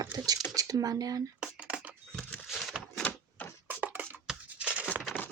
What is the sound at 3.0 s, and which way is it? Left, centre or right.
Typewriter, left.